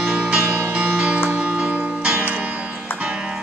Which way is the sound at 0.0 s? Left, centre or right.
Centre.